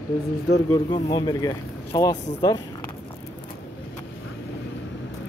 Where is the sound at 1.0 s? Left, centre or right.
Centre.